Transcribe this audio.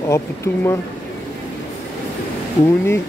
Optuma, Uni.